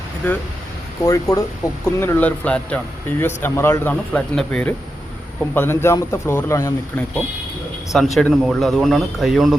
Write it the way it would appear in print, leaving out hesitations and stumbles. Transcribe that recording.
ഇത് കോഴിക്കോട് പൊക്കുന്നിലുള്ള ഒരു ഫ്ലാറ്റാണ്. PVS emerald എന്നാണ് ഫ്ലാറ്റിന്റെ പേര്. അപ്പം 15-ാമത്തെ ഫ്ലോറിലാണ് ഞാൻ നിൽക്കുന്നത് ഇപ്പം, സൺഷെയ്ഡിന് മുകളിൽ. അതുകൊണ്ടാണ് കൈ കൊണ്ട്.